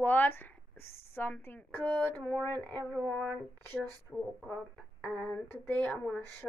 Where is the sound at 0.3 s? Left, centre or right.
Left.